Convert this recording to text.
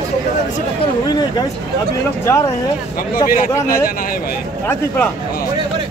हुई नहीं गाइस, अभी ये लोग जा रहे हैं, हमको भी जाना है भाई रातीपड़ा।